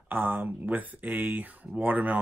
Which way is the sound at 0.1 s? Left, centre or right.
Right.